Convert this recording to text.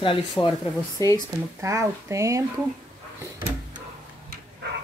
Ali fora pra vocês como tá o tempo.